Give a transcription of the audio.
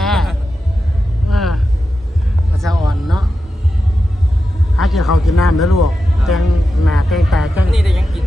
เออภาษาอ่อนเนาะ หากินข้าวกินน้ำเด้อลูกแจงหน้าแจงตาแจง นี่ได้ยังกิน